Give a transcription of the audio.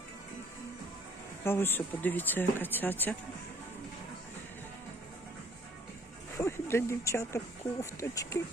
А ось, подивіться, яка цяця. Ой, для дівчаток кофточки.